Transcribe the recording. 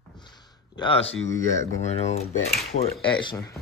Y'all see what we got going on, backcourt action.